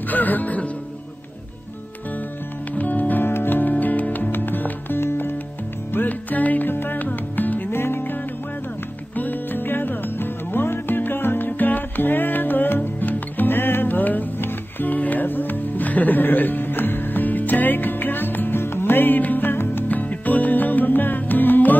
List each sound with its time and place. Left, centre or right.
0.1 s music: left
2.7 s music: left
3.7 s music: left
5.9 s music: left
7.7 s music: left
19.9 s music: left